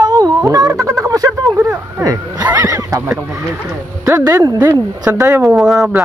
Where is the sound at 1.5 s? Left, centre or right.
Right.